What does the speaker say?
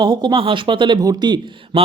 মহকুমা হাসপাতালে ভর্তি।